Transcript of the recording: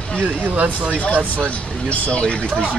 You want all these cuts on, and you're so in because you.